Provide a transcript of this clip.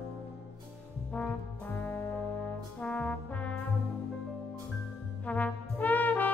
(no speech)